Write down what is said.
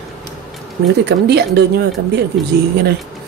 Mình có thể cắm điện được, nhưng mà cắm điện kiểu gì cái này?